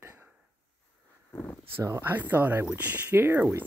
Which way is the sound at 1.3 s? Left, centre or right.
Left.